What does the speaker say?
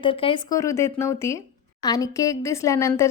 तर काहीच करू देत नव्हती. आणि केक दिसल्यानंतर.